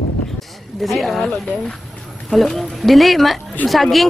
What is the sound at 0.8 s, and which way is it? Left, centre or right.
Speech, centre.